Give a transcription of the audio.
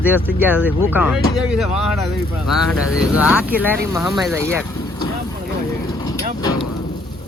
દિવસ થઈ ગયા છે, હું કામ? વાહડા જેવી પણ. વાહડા જેવી. જો આખી લારીમાં હમાઈ જાય એક. એમ પણ.